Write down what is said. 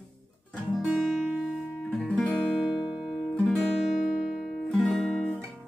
(no speech)